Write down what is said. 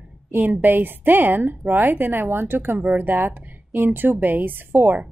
in base 10, right? And I want to convert that into base 4.